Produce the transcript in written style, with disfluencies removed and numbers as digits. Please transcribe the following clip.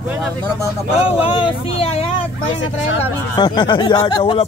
Oh, wow, sí, allá vayan a traer la bici. Ya acabó la.